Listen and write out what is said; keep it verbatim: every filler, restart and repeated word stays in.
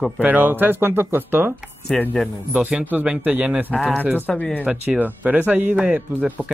Pero, ¿sabes cuánto costó? cien yenes. doscientos veinte yenes, entonces Ah, entonces está bien. Está chido. Pero es ahí de, pues, de Pokémon.